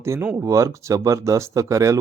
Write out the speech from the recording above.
નું વર્ક જબરદસ્ત કરેલું.